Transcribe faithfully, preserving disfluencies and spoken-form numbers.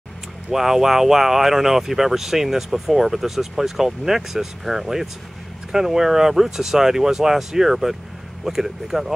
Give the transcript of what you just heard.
Wow, wow, wow. I don't know if you've ever seen this before, but there's this place called Nexus, apparently. It's, it's kind of where uh, Root Society was last year, but look at it. They got